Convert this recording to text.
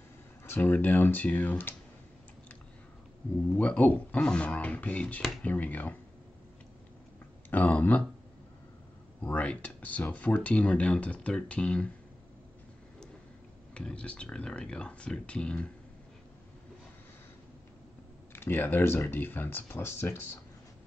So we're down to, what? Oh, I'm on the wrong page. Here we go. Right. So 14, we're down to 13. Can I just, there we go. 13. Yeah, there's our defense, +6.